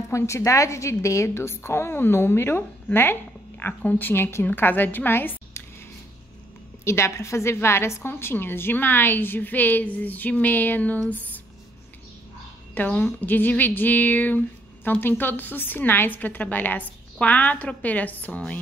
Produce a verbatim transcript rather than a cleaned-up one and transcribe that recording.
A quantidade de dedos com o número, né? A continha aqui, no caso, é de mais. E dá pra fazer várias continhas, de mais, de vezes, de menos. Então, de dividir. Então, tem todos os sinais pra trabalhar as quatro operações.